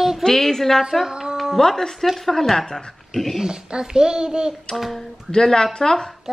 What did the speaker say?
Deze letter. Wat is dit voor een letter? Dat weet ik al. De letter?